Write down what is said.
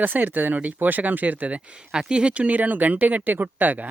ರಸ ಇರ್ತದೆ ನೋಡಿ, ಪೋಷಕಾಂಶ ಇರ್ತದೆ. ಅತಿ ಹೆಚ್ಚು ನೀರನ್ನು ಗಂಟೆಗಟ್ಟಲೆ ಕೊಟ್ಟಾಗ.